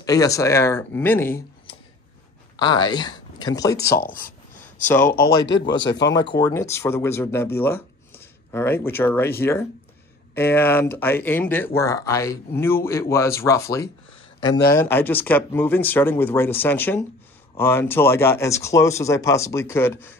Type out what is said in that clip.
ASIAIR Mini, I can plate solve. So all I did was I found my coordinates for the Wizard Nebula, all right, which are right here. And I aimed it where I knew it was roughly. And then I just kept moving, starting with right ascension until I got as close as I possibly could.